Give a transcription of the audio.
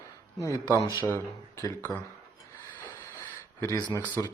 Ну і там ще кілька різних сортів.